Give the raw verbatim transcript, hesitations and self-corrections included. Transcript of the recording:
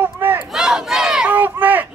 Movement! Movement! Movement!